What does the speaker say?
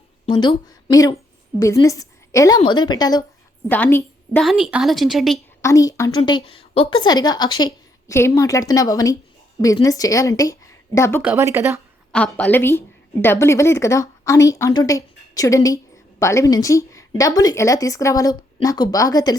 ముందు మీరు బిజినెస్ ఎలా మొదలు పెట్టాలో దాన్ని ఆలోచించండి అని అంటుంటే ఒక్కసారిగా అక్షయ్, ఏం మాట్లాడుతున్నావు అవని? బిజినెస్ చేయాలంటే డబ్బు కావాలి కదా, ఆ పల్లవి డబ్బులు ఇవ్వలేదు కదా అని అంటుంటే, చూడండి, పల్లవి నుంచి డబ్బులు ఎలా తీసుకురావాలో నాకు బాగా తెలుసు.